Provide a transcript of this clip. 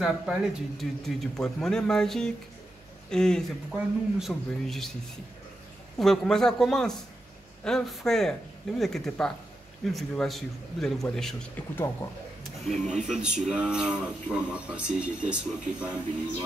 A parlé du porte-monnaie magique et c'est pourquoi nous, nous sommes venus juste ici. Vous voyez comment ça commence. Hein, frère, ne vous inquiétez pas. Une vidéo va suivre. Vous allez voir des choses. Écoutons encore. Mais bon, il fait de cela 3 mois passés, j'ai été escroqué par un Béninois.